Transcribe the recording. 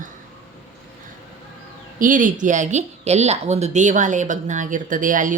ಈ ರೀತಿಯಾಗಿ ಎಲ್ಲ ಒಂದು ದೇವಾಲಯ ಭಗ್ನ ಆಗಿರ್ತದೆ ಅಲ್ಲಿ.